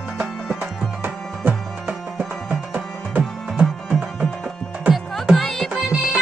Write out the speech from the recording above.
देखो भाई।